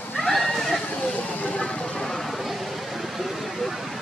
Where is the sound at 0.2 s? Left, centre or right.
Centre.